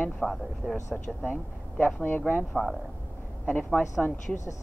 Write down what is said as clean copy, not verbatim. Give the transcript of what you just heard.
Grandfather, if there is such a thing, definitely a grandfather. And if my son chooses